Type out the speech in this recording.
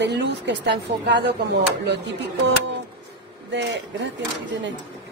De luz que está enfocado como lo típico de... Gracias, Irene.